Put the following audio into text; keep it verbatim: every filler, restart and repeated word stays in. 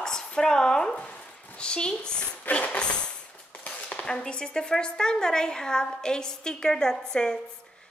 From She Sticks. And this is the first time that I have a sticker that says